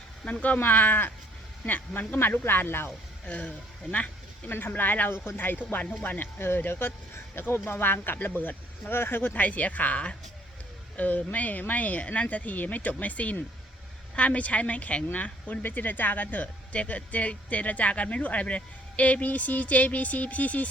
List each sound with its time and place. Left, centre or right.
0.4 s speech: left
2.1 s speech: left
3.9 s a sound: left
4.5 s speech: left
5.1 s speech: left
5.4 s speech: left
8.9 s speech: left